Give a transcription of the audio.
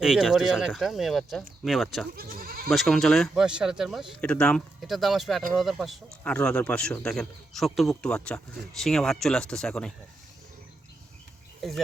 এই যে আসতেছে একটা। হরিয়ানা একটা মেয়ে বাচ্চা। মেয়ে বাচ্চা, বয়স কেমন চলে? বয়স 4.5 মাস। এটার দাম? এটার দাম আসবে 18,500। 18,500। দেখেন শক্তপোক্ত বাচ্চা, শিঙে ভাত চলে আসতেছে এখনই। এই যে।